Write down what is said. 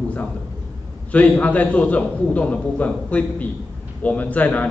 上的，所以他在做这种互动的部分，会比我们在哪里。